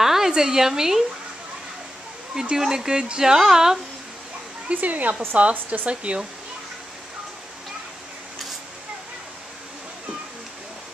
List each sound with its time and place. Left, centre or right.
0.0 s a sound: centre
0.3 s speech: centre
2.5 s speech: centre
4.7 s speech: right